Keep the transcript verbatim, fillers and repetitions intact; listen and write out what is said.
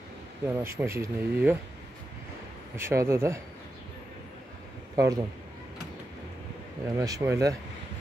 Yanaşma şeyini yiyor. Aşağıda da, pardon, yanaşmayla.